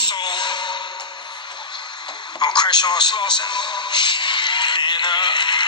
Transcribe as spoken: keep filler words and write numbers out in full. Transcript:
So I'm Crenshaw Slauson, and uh.